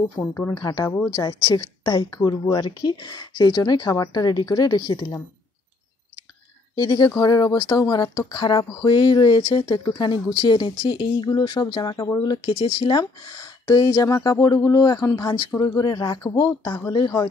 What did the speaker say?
Phone tone ঘাঁটাবো, যা ইচ্ছে তাই করবো আর কি। সেই জন্যই খাবারটা রেডি করে রেখে দিলাম। এদিকে ঘরের অবস্থাও মারাত্মক খারাপ হয়েই রয়েছে, তো একটুখানি গুছিয়ে নিচ্ছি। এইগুলো সব জামা কাপড়গুলো কেচেছিলাম, তো এই জামা কাপড়গুলো এখন ভাঁজ করে করে রাখবো, তাহলেই হয়তো।